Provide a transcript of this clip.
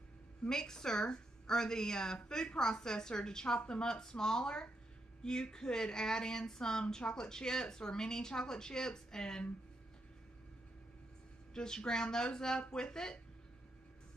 mixer or the food processor to chop them up smaller, you could add in some chocolate chips or mini chocolate chips and just ground those up with it.